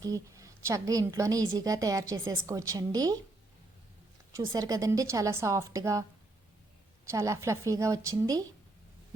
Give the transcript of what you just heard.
చక్కగా ఇంట్లోనే ఈజీగా తయారు చేసేసుకోవచ్చండి. చూసారు కదండి, చాలా సాఫ్ట్గా చాలా ఫ్లఫీగా వచ్చింది.